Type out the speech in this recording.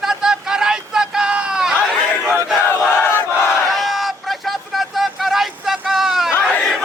करायचं काय? प्रशासनाचं करायचं काय?